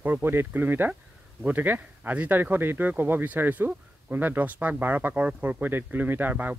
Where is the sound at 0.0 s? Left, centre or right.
Right.